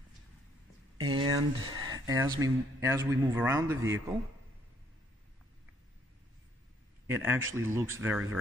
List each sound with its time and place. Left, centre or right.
0.9 s a sound: right
1.6 s speech: centre
7.1 s speech: centre